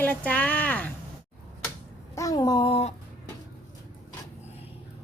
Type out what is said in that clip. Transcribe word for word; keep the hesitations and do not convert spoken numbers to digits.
ละจ้า ตั้งหม้อ